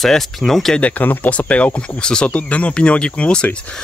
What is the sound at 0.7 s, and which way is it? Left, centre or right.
Speech, left.